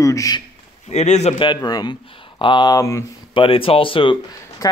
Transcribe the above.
It is a bedroom, but it's also kind